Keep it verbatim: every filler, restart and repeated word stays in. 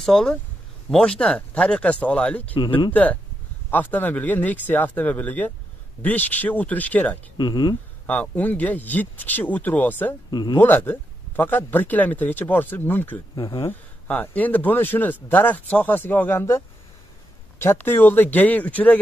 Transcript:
Misoli, moshina tariqasida olaylik. Mhm. Bitta avtomobilga, Nexia avtomobiliga besh kishi o'tirish kerak. Mhm. Ha, unga yetti kishi o'tirib olsa Mhm. bo'ladi. Faqat bir kilometrgacha borsa mumkin. Aha. Ha, endi buni shuni daraxt sohasiga olganda katta yo'lda GAI uchragan.